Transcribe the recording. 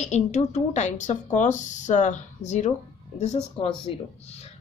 Into 2 times of cos 0, this is cos 0.